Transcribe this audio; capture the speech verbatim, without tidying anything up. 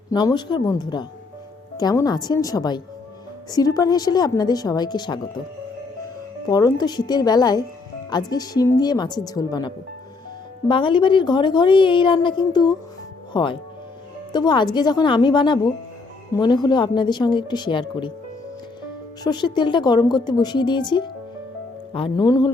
নমস্কার বন্ধুরা, কেমন আছেন সবাই? শ্রীরূপার হেসেলে আপনাদের সবাইকে স্বাগত। পরন্ত শীতের বেলায় আজকে শিম দিয়ে মাছের ঝোল বানাবো। বাঙালি বাড়ির ঘরে ঘরেই এই রান্না কিন্তু হয়, তবু আজকে যখন আমি বানাবো মনে হলো আপনাদের সঙ্গে একটু শেয়ার করি। সর্ষের তেলটা গরম করতে বসিয়ে দিয়েছি, আর নুন হলুদ।